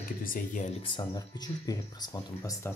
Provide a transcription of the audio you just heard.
Дорогие друзья, я Александр Пичуев. Перед просмотром поставьте.